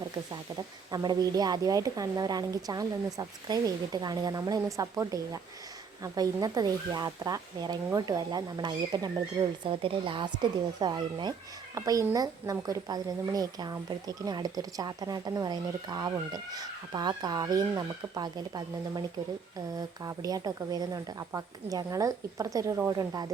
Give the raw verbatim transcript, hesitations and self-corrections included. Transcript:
എല്ലാവർക്കും സ്വാഗതം. നമ്മുടെ വീഡിയോ ആദ്യമായിട്ട് കാണുന്നവരാണെങ്കിൽ ചാനലൊന്ന് സബ്സ്ക്രൈബ് ചെയ്തിട്ട് കാണുക, നമ്മളെ ഒന്ന് സപ്പോർട്ട് ചെയ്യുക. അപ്പോൾ ഇന്നത്തെ ദേ യാത്ര വേറെ എങ്ങോട്ടുമല്ല, നമ്മുടെ അയ്യപ്പന്റെ അമ്പലത്തിലെ ഉത്സവത്തിന്റെ ലാസ്റ്റ് ദിവസമായിരുന്നേ. അപ്പോൾ ഇന്ന് നമുക്കൊരു പതിനൊന്ന് മണിയൊക്കെ ആകുമ്പോഴത്തേക്കിനും അടുത്തൊരു ചാത്തനാട്ടെന്ന് പറയുന്നൊരു കാവുണ്ട്. അപ്പോൾ ആ കാവിൽ നിന്ന് നമുക്ക് പകൽ പതിനൊന്ന് മണിക്കൊരു കാവടിയാട്ടമൊക്കെ വരുന്നുണ്ട്. അപ്പോൾ ഞങ്ങൾ ഇപ്പുറത്തൊരു റോഡുണ്ട്, അത്.